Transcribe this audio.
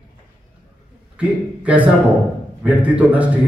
कि कैसा मोह, व्यक्ति तो नष्ट ही।